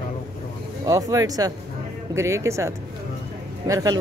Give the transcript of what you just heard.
Of white सा grey के साथ मेरे ख्याल।